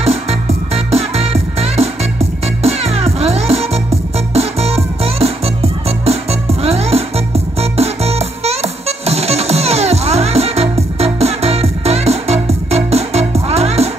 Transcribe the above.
(no speech)